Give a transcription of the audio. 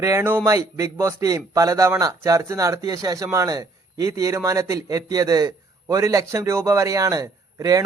രേണുവുമായി big boss team പലതവണ ചർച്ച നടത്തിയ ശേഷമാണ് ഈ തീരുമാനത്തിൽ എത്തിയത്. 1 ലക്ഷം രൂപ വരെയാണ് രേണു.